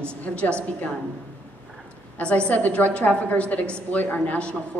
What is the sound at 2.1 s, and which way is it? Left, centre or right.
A woman's voice, left.